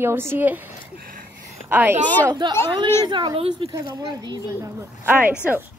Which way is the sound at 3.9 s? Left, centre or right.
Right.